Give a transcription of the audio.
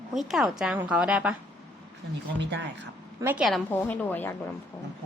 อุ้ยเก่าจังของเขาได้ปะ เครื่องนี้ก็ไม่ได้ครับ ไม่แกะลำโพงให้ดูอะอยากดูลำโพง ลำโพ